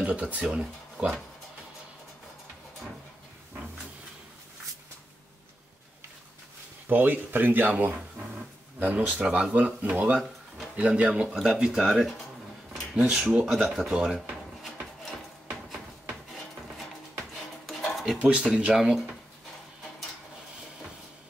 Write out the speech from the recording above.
Dotazione qua. Poi prendiamo la nostra valvola nuova e la andiamo ad avvitare nel suo adattatore e poi stringiamo.